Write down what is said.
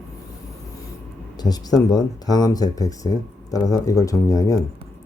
자, 13번 다항함수 fx. 따라서 이걸 정리하면